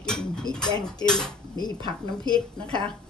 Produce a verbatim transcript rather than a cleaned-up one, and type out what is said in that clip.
กินมีแกงจืดมีผักน้ำพริกนะคะ